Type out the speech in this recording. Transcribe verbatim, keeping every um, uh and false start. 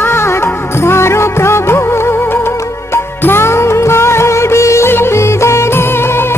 ধরো প্রভু মঙ্গল দ্বীপ জেলে।